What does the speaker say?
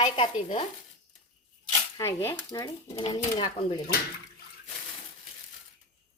ಆಯ್ಕಾತಿದು ಹಾಗೆ ನೋಡಿ, ಇದನ್ನೆಲ್ಲ ಹಿಂಗೆ ಹಾಕೊಂಡು ಬಿಡುದು.